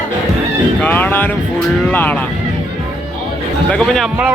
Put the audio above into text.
കാണാനും ഫുള്ളാളാ. ഇതൊക്കെ ഇപ്പൊ നമ്മളെ.